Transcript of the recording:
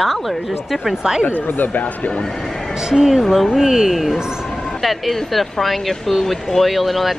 There's different sizes. That's for the basket one. Jeez Louise. That is, instead of frying your food with oil and all that.